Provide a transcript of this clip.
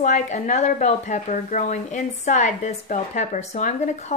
Like another bell pepper growing inside this bell pepper. So I'm going to call